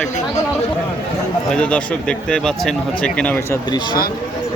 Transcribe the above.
হয়তো দর্শক দেখতে পাচ্ছেন হচ্ছে কেনা বেচার দৃশ্য।